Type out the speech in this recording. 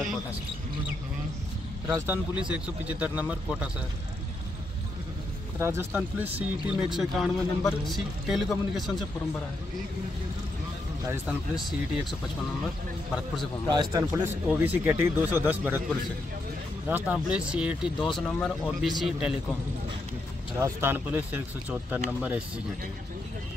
Kota से। Rajasthan police 175 number Kota शहर। Rajasthan police CET में 191 number C telecommunication से फॉर्म भरा है। Rajasthan police CET 155 number Bharatpur से form. Rajasthan police OBC category 210 Bharatpur से। Rajasthan police CET 200 number OBC telecom. Rajasthan police 174 number SC category.